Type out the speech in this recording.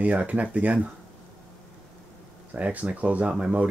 Connect again. So I accidentally closed out my modem.